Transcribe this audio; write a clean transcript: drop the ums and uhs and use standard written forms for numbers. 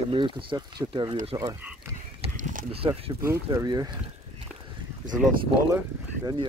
American Staffordshire Terriers are. And the Staffordshire Bull Terrier is a lot smaller than the